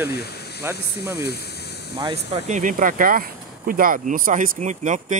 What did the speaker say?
Ali, ó, lá de cima mesmo. Mas para quem vem para cá, cuidado, não se arrisque muito não, que tem.